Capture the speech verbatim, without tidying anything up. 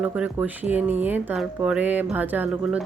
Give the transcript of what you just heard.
ভালো করে কষিয়ে নিয়ে তারপরে ভাজা আলুগুলো।